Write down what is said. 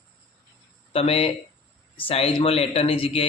તમે સાઇઝમાં લેટરની જગ્યાએ.